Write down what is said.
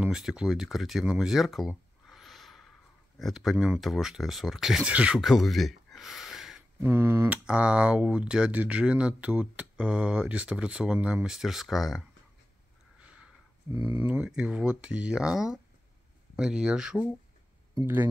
Стеклу и декоративному зеркалу. Это помимо того, что я 40 лет держу голубей. А у дяди Джина тут реставрационная мастерская. Ну и вот я режу для